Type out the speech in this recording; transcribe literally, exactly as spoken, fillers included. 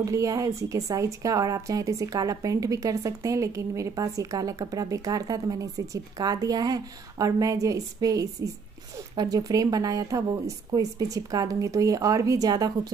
लिया है उसी के साइज का, और आप चाहें तो इसे काला पेंट भी कर सकते हैं, लेकिन मेरे पास ये काला कपड़ा बेकार था तो मैंने इसे चिपका दिया है। और मैं जो इस पर इस, इस और जो फ्रेम बनाया था वो इसको इस पर चिपका दूंगी तो ये और भी ज़्यादा खूबसूरत।